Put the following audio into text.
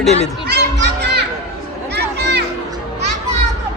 લીધી.